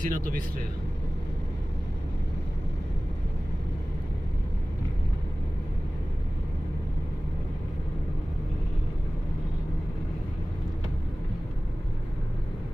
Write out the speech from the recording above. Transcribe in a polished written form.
না তো বিশ্রে।